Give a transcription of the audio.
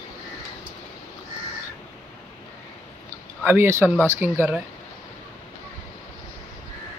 अभी ये सन बास्किंग कर रहा है।